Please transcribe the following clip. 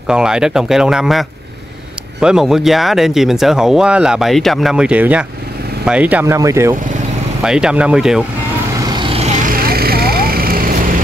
Còn lại đất trồng cây lâu năm ha. Với một mức giá để anh chị mình sở hữu là 750 triệu nha. 750 triệu. 750 triệu.